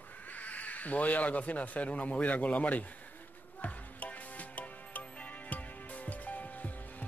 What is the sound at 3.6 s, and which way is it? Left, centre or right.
Music, left.